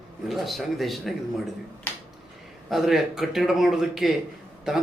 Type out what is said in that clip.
ಎಲ್ಲ ಸಂಘದ ಹೆಸರಿನಾಗ ಇದು ಮಾಡಿದ್ವಿ. ಆದರೆ ಕಟ್ಟಡ ಮಾಡೋದಕ್ಕೆ.